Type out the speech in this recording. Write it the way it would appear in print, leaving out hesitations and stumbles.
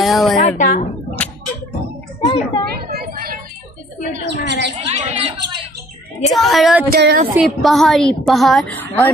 वाला व्यू, चारों तरफ ही पहाड़ ही पहाड़ और।